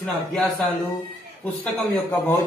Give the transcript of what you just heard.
అభ్యాసాలు, పుస్తకం యొక్క భౌతిక.